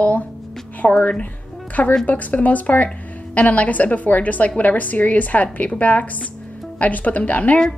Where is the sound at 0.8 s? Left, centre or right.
Left.